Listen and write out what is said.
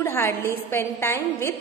Hardly spend time with.